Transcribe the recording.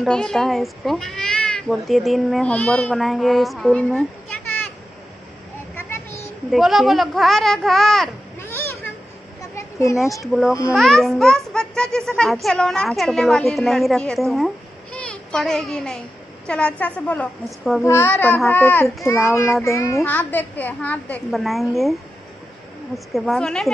रहता है इसको। बोलती है दिन में होमवर्क बनाएंगे स्कूल में। देखिए। बोलो बोलो, घर है घर। फिर नेक्स्ट ब्लॉग में मिलेंगे। बस बच्चा जैसे खाली खिलौना खेलने आज का ब्लॉग वाली इतना ही रखते हैं। पढ़ेगी नहीं। चलो अच्छा से बोलो। इसको अभी पढ़ा के फिर खिला उला देंगे, हाथ देख के, हाथ देख बनाएंगे उसके बाद।